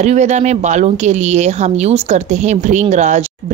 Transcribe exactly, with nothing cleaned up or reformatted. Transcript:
आयुर्वेदा में बालों के लिए हम यूज़ करते हैं भृंगराज।